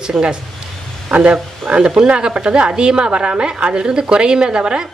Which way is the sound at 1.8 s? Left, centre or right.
Right.